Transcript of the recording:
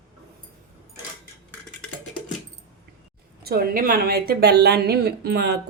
చూడండి, మనమైతే బెల్లాన్ని.